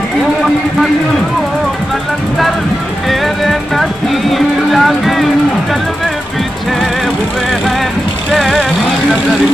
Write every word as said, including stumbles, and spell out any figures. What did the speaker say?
ओ कलंदर तेरे नसीब जागे जलवे बिछे हुए हैं तेरी नजर।